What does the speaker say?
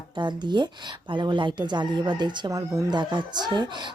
দিয়ে ভালো করে লাইটটা জ্বালিয়ে এবার দেখছি আমার বোন দেখাচ্ছে।